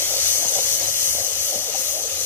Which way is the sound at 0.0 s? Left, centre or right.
Left.